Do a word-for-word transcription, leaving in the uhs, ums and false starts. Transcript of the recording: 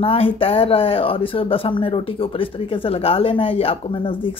ना ही तैर रहा है। और इसे बस हमने रोटी के ऊपर इस तरीके से लगा लेना है। ये आपको मैं नज़दीक।